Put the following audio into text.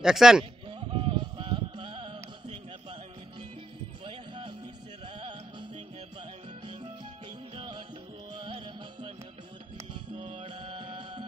Action.